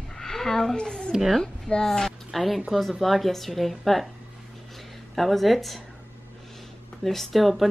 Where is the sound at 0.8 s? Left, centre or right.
Left.